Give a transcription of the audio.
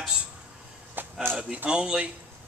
The only